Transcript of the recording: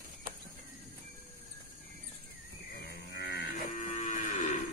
(no speech)